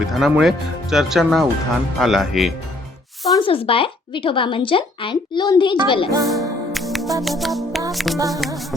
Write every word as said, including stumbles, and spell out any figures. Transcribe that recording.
विधानामुळे चर्चांना उधाण आलं आहे. Sponsors by Vithoba Manchan and Londhe Jewellers.